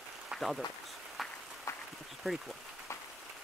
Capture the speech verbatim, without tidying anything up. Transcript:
the other ones, which is pretty cool.